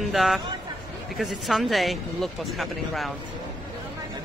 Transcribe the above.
And because it's Sunday, look what's happening around.